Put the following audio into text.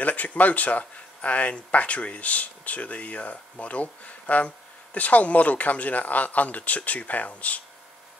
Electric motor and batteries to the model. This whole model comes in at under £2.